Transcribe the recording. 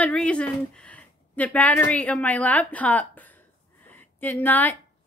Reason, the battery of my laptop did not